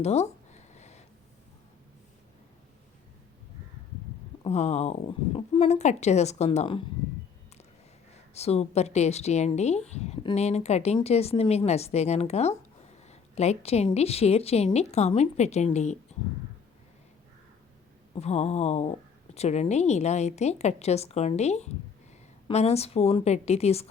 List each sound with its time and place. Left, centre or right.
0.0 s a sound: left
4.4 s speech: left
8.3 s speech: left
18.1 s speech: left